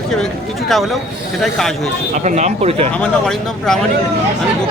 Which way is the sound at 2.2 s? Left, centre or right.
Right.